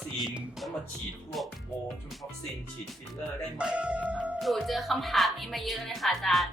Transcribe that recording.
ซีนแล้วมาฉีดพวก botulinum toxin ฉีดฟิลเลอร์ได้ไหมอะไรเงี้ย หนูเจอคำถามนี้มาเยอะเลยค่ะอาจารย์